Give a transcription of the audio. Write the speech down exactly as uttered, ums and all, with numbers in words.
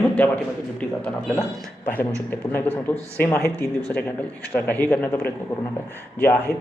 मग त्या पाठीमागे निफ्टी जाताना आपल्याला पाहायला मिळू शकते. पुन्हा एकदा सांगतो, सेम आहे तीन दिवसाच्या कॅन्डल, एक्स्ट्रा काही करण्याचा प्रयत्न करू नका. जे आहेत.